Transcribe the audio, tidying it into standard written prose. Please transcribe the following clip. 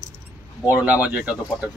বড় নামাজি একটা দোপাট্টা।